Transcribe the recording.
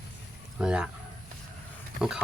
นั่นล่ะ